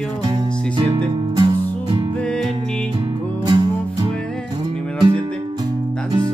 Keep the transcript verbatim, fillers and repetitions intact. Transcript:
Si siete. No supe ni cómo fue. Mi menor siete. Tan